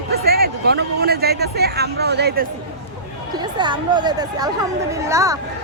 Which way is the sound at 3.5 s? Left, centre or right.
Centre.